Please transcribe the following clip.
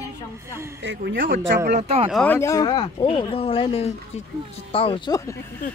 Ê, cũng nhớ một chập là to. Ờ nhớ. Ô, đâu lấy nữa chỉ tao xuống.